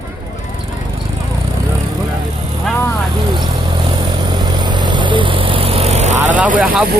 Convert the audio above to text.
ఆడదా పోయి హాబు.